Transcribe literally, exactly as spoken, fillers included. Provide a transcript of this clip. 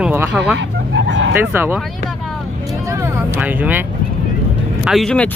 거가 학원? 댄스 학원? 다니다가 요즘은 안. 아, 요즘에? 아, 요즘에.